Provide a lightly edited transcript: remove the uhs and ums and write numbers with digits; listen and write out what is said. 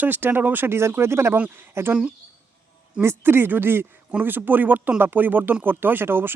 Standard অবশ্যই design করে দিবেন এবং একজন মিস্ত্রি যদি কোনো কিছু পরিবর্তন বা পরিবর্তন করতে হয় সেটা অবশ্যই।